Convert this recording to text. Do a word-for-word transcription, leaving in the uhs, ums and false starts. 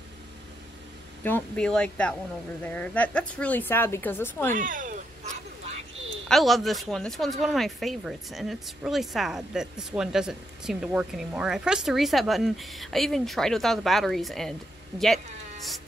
Don't be like that one over there. That that's really sad because this one, I love this one. This one's one of my favorites, and it's really sad that this one doesn't seem to work anymore. I pressed the reset button. I even tried without the batteries, and yet